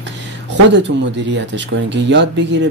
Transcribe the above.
خودتون مدیریتش کنین که یاد بگیره.